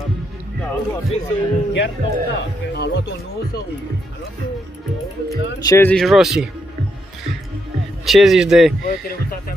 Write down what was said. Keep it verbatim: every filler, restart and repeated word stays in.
Da, a doua piesă chiar căuta. A luat-o nouă sau? A luat-o nouă, dar... Ce zici, Rossi? Ce zici de... Bă, greutatea.